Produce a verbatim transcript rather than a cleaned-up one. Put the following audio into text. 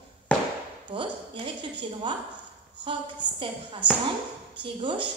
Pause. Et avec le pied droit, rock, step, rassemble, pied gauche.